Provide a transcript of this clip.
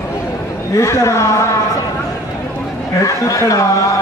एसरा एचड़ा।